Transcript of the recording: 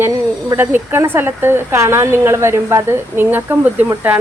ഞാൻ ഇവിടെ നിൽക്കണ സ്ഥലത്ത് കാണാൻ നിങ്ങൾ വരുമ്പോൾ അത് നിങ്ങൾക്കും ബുദ്ധിമുട്ടാണ്.